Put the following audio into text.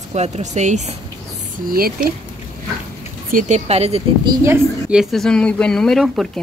4, 6, 7. 7 pares de tetillas. Y esto es un muy buen número porque